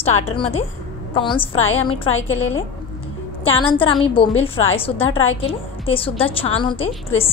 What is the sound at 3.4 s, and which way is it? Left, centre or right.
A woman's voice, centre.